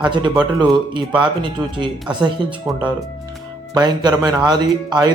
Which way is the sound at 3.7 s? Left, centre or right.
Centre.